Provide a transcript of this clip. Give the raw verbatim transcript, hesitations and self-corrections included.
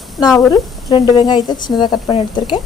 நான் ஒரு ரெண்டு வெங்காயத்தை சின்னதாக கட் பண்ணி எடுத்திருக்கேன்.